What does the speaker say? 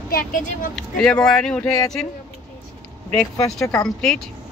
প্যাকেজের মধ্যে। এই যে মহারানী উঠে গেছেন, ব্রেকফাস্টও কমপ্লিট।